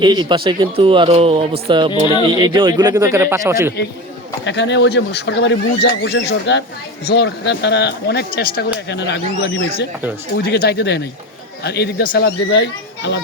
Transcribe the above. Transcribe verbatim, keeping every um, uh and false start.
এই এই পাশে কিন্তু আরো অবস্থা বড়। এই- এই যে ওইগুলো কিন্তু একেবারে পাশাপাশি। এ- এখানে ওই যে সরকার বাড়ি মুজা হোসেন সরকার, জোহর কাকা, তারা অনেক চেষ্টা করে এখানে আগুনগুলো নিভেছে, ওইদিকে যাইতে দেয় নাই। আর এদিকটা সালাদ দেবাই আলাদা।